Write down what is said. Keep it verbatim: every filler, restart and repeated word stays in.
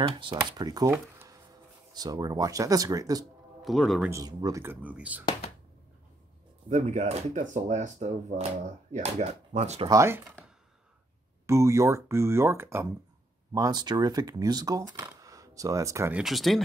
So that's pretty cool. So we're gonna watch that. That's a great, this, The Lord of the Rings was really good movies. Then we got, I think that's the last of, uh, yeah, we got Monster High, Boo York, Boo York, a Monsterific musical. So that's kinda interesting.